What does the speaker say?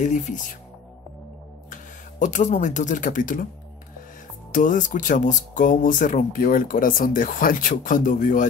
Edificio. Otros momentos del capítulo. Todos escuchamos cómo se rompió el corazón de Juancho cuando vio a